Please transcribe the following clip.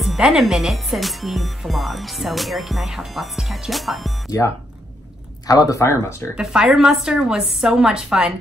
It's been a minute since we've vlogged, so Eric and I have lots to catch you up on. Yeah. How about the fire muster? The fire muster was so much fun.